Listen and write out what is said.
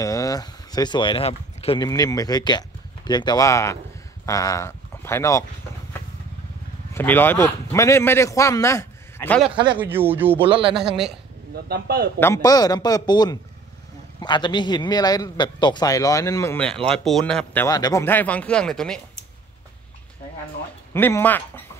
อสวยๆนะครับ เครื่องนิ่มๆไม่เคยแกะ เพียงแต่ว่า ภายนอก จะมีรอยบุบไม่ได้คว่ำนะเขาเรียกอยู่บนรถอะไรนะทางนี้ dumper dumper ปูน อาจจะมีหินมีอะไรแบบตกใส่รอยนั่นมึงเนี่ยรอยปูนนะครับ แต่ว่าเดี๋ยวผมจะให้ฟังเครื่องเนี่ยตัวนี้ ใช้งานน้อย นิ่มมาก